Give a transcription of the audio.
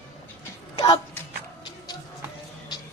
Stop.